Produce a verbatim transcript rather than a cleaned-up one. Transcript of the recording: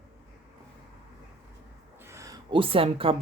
Ósemka.